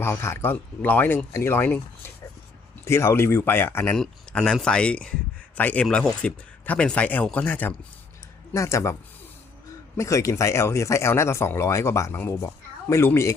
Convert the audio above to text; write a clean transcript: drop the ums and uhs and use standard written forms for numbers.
เพราถาดก็100อันนี้100ที่เรารีวิวไปอ่ะ อันนั้นไซส์ M 160ถ้าเป็นไซส์ L ก็น่าจะแบบ ไม่เคยกินไซส์ L ทีไซส์ L น่าจะ200กว่าบาทมั้งโบบอก ไม่รู้มี